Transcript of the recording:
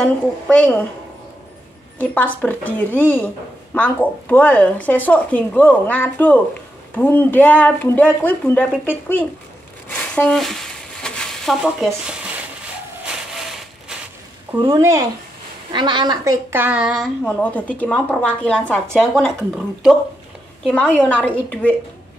Kuping, kipas berdiri, mangkuk bol, sesuk dienggo ngado bunda, bunda kuwi, Bunda Pipit kuwi sing sapa, guys? Gurune anak-anak TK ngono. Dadi ki mau perwakilan saja, engko nek gembruduk ki mau yo nariki dhuwit.